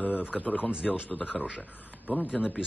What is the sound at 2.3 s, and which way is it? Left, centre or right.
Speech, centre.